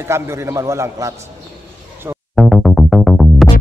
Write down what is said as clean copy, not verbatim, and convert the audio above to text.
Cambio rin naman, walang clutch. So,